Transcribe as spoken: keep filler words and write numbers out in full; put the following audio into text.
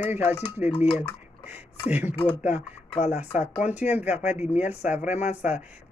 J'ajoute le miel. C'est important. Voilà, ça contient vraiment du miel. Ça vraiment, ça.